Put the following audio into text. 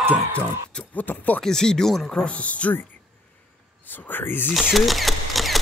Dun, dun, dun. What the fuck is he doing across the street? Some crazy shit.